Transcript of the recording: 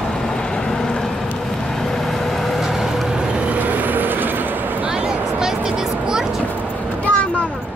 Alex, tu ai să te descurci? Da, mama.